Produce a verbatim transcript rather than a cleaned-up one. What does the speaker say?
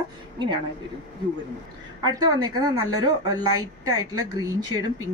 ഇങ്ങനെയാണ് അതിന്റെ ഒരു വ്യൂ വരുന്നത്. അടുത്ത് വന്നേക്കുന്നത് നല്ലൊരു ലൈറ്റ് ആയിട്ടുള്ള ഗ്രീൻ ഷെയ്ഡും പിങ്ക്.